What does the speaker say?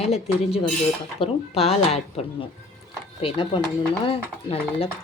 மேலே திரிஞ்சு வந்ததுக்கப்புறம் பால் ஆட் பண்ணணும். இப்போ என்ன பண்ணணும்னா நல்லா.